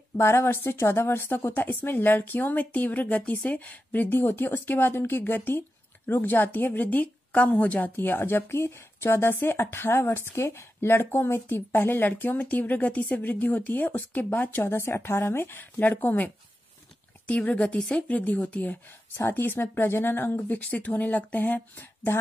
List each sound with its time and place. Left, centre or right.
0.2 s a woman's voice: left
17.3 s a woman's voice: centre